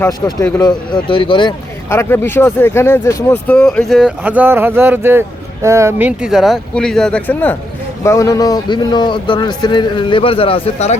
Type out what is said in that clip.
শ্বাসকষ্ট এগুলো তৈরি করে। আর একটা বিষয় আছে এখানে, যে সমস্ত এই যে হাজার হাজার যে মিনতি যারা কুলি যারা দেখছেন না, বা অন্যান্য বিভিন্ন ধরনের শ্রেণীর লেবার যারা আছে, তারা।